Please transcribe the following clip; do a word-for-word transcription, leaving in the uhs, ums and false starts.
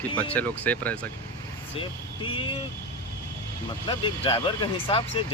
कि बच्चे लोग सेफ रह सकें? सेफ्टी मतलब एक ड्राइवर के हिसाब से।